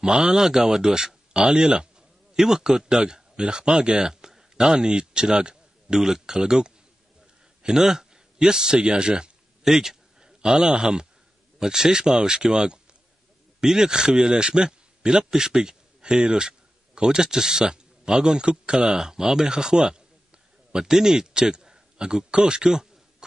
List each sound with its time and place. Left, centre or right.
0.0 s speech: centre
8.8 s a sound: right
9.7 s a man's voice: centre